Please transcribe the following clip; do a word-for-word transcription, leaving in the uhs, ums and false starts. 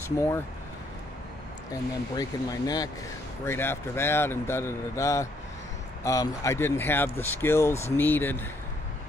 More, and then breaking my neck right after that, and da da da da. Um, I didn't have the skills needed.